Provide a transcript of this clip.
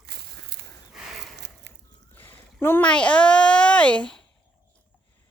หนุ่มใหม่เอ้ย